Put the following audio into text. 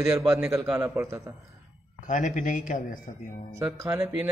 देर बाद निकल कर आना पड़ता था। खाने पीने की क्या व्यवस्था थी वहाँ? सर खाने पीने।